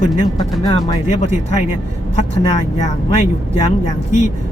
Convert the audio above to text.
พิ่นยังพัฒนาใหม่เรียกประเทศไทยเนี่ยพัฒนาอย่างไม่หยุดยั้งอย่างที่